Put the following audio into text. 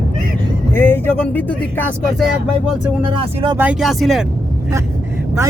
এই যখন বিদ্যুতিক কাজ করছে, এক ভাই বলছে ওনারা আসিল, বাইকে আসিলেন ভাই।